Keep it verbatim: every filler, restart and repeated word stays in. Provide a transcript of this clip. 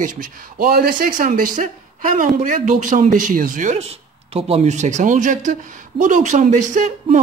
Geçmiş. O halde seksen beş ise hemen buraya doksan beşi yazıyoruz. Toplam yüz seksen olacaktı. Bu doksan beş ise